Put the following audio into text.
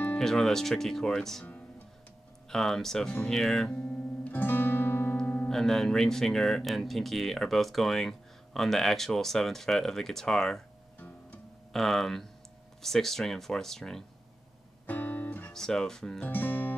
Here's one of those tricky chords. So from here, and then ring finger and pinky are both going on the actual 7th fret of the guitar, 6th string and 4th string. So from